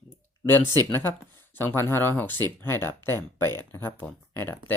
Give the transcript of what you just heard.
เดือน 10 นะครับ 2560 ให้ดับแต้ม 8 นะครับผมให้ดับแต้ม